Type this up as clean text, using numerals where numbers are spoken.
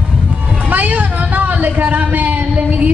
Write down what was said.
Ma io non ho le caramelle, mi